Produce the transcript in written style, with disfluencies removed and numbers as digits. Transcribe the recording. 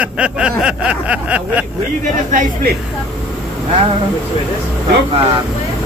Where you get this nice plate? From